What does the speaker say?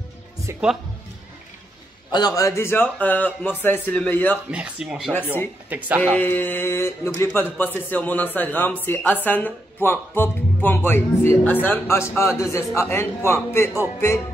C'est quoi? Alors déjà, Marseille c'est le meilleur. Merci mon champion. Merci. Et n'oubliez pas de passer sur mon Instagram, c'est hassan.pop.boy. C'est Hassan, H-A-2-S-A-N.pop.